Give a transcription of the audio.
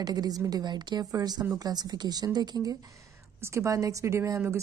Categories में divide किया है। फर्स्ट हम लोग क्लासिफिकेशन देखेंगे, उसके बाद नेक्स्ट वीडियो में हम लोग।